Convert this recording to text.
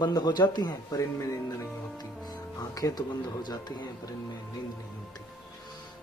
बंद हो जाती हैं पर इनमें नींद नहीं होती। आंखें तो बंद हो जाती हैं पर इनमें नींद नहीं होती।